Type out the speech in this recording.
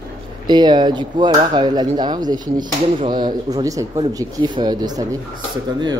Et du coup, alors l'année dernière, vous avez fini 6e. Aujourd'hui, ça va être quoi l'objectif de cette année? Cette année,